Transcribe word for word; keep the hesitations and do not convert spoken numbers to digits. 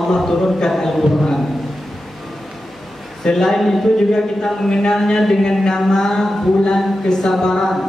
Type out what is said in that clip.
Allah turunkan Al-Quran. Selain itu juga kita mengenalnya dengan nama bulan kesabaran.